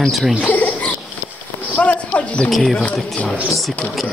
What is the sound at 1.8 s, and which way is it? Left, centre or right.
Speech, left.